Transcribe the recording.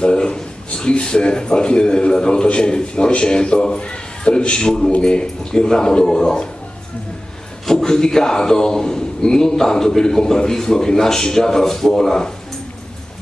Scrisse alla fine dell'Ottocento e Novecento 13 volumi, Il Ramo d'Oro. Fu criticato non tanto per il comparatismo che nasce già dalla scuola.